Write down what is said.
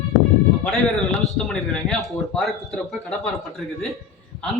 படை வீரர்கள் எல்லாமே சுத்தம் பண்ணியிருக்கிறாங்க. அப்போ ஒரு பாறை குத்துறப்ப கடப்பாறை பட்டிருக்குது. அந்த